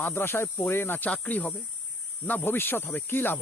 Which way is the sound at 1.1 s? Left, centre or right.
Left.